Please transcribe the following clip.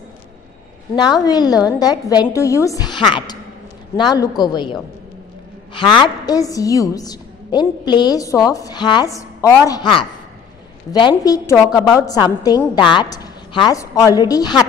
Now we will learn that when to use had. Now look over here. Had is used in place of has or have when we talk about something that has already happened.